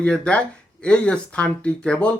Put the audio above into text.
দেয়। এই স্থানটি কেবল।